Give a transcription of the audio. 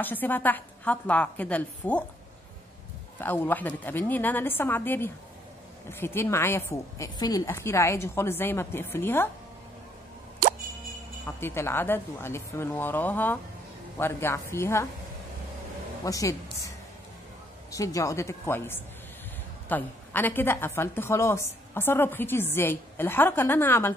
اسيبها تحت، هطلع كده لفوق في أول واحدة بتقابلني اللي أنا لسه معدية بيها، الخيطين معايا فوق. اقفلي الأخيرة عادي خالص زي ما بتقفليها. حطيت العدد وألف من وراها وارجع فيها وأشد، شدي عقدتك كويس. طيب أنا كده قفلت خلاص. اسرب خيطي إزاي؟ الحركة اللي أنا عملتها.